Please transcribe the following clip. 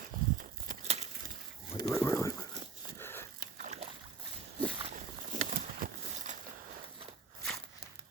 Wait, wait, wait, wait.